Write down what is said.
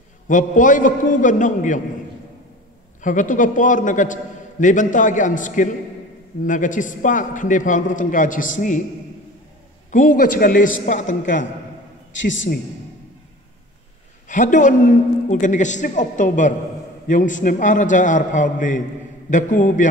Wa poi wa ku ka nong yong i. Ha katu ka por neibynta ki unskilled, na ka 196 tyngka chi sngi, ku ka cha ka 300 tyngka chi sngi. Hadooh u kani ka 1 tarik October yong u snem 2023, da ku biang.